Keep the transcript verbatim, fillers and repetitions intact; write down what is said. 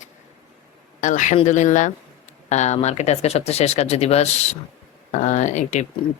আলহামদুলিল্লাহ, মার্কেটে আজকে সবচেয়ে শেষ কার্য দিবস, একটি।